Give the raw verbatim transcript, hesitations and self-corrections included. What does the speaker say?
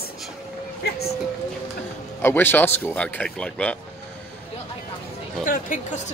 Yes. I wish our school had cake like that. Got a pink custard.